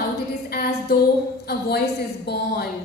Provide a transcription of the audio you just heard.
It is as though a voice is born.